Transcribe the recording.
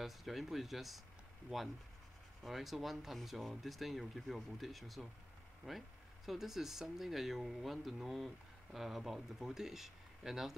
Your input is just 1. Alright, so 1 times your this thing will give you a voltage also, right? So this is something that you want to know about the voltage. And after